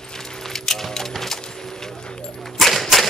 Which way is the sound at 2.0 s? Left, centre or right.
Left.